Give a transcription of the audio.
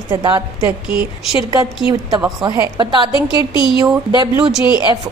तादाद की शिरकत की तवक्को है। बता दें कि TUWJF।